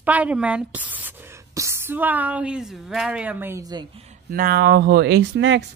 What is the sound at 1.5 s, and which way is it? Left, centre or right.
Speech, right.